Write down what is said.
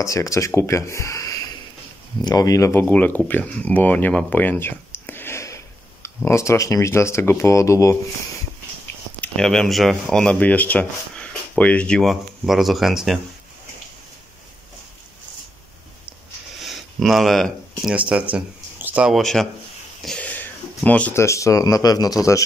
Jak coś kupię. O ile w ogóle kupię, bo nie mam pojęcia. No strasznie mi źle z tego powodu, bo ja wiem, że ona by jeszcze pojeździła bardzo chętnie. No ale niestety stało się. Może też to, na pewno to też.